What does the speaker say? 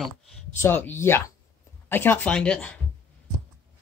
So, yeah. I cannot find it.